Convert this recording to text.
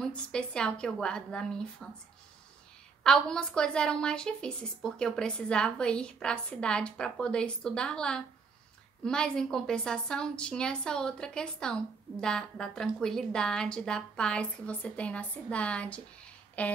Muito especial que eu guardo da minha infância. Algumas coisas eram mais difíceis, porque eu precisava ir para a cidade para poder estudar lá. Mas, em compensação, tinha essa outra questão da tranquilidade, da paz que você tem na cidade.